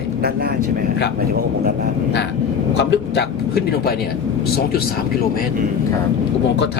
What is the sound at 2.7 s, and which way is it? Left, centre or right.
Speech, left.